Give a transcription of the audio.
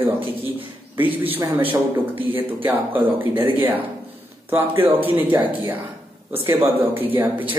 Rocky की, बीच बीच में हमेशा वो टोकती है। तो क्या आपका रॉकी डर गया? तो आपके रॉकी ने क्या किया? उसके बाद रॉकी गया पीछे।